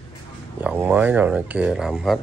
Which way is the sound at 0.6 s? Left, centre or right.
Centre.